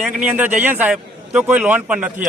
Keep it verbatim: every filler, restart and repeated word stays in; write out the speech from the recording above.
બેંકની અંદર જઈએ ને સાહેબ, તો કોઈ લોન પણ નથી.